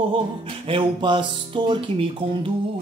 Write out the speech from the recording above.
É o pastor que me conduz.